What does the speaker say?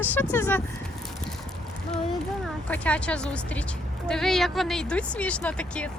Що це за котяча зустріч? Диви, як вони йдуть смішно такі.